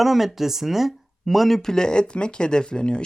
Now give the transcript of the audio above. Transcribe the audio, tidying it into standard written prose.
Parametresini manipüle etmek hedefleniyor.